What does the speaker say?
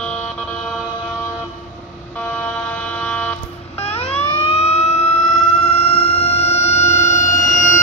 (no speech)